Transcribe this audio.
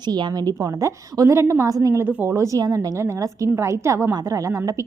ചെയ്യാൻ വേണ്ടി പോണത്. 1-2 മാസം നിങ്ങളിത് ഫോളോ ചെയ്യാന്നുണ്ടെങ്കിൽ നിങ്ങളുടെ സ്കിൻ ബ്രൈറ്റ് ആവുക മാത്രമല്ല, നമ്മുടെ